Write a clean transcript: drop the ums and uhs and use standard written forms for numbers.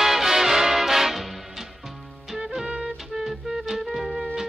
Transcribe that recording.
(no speech)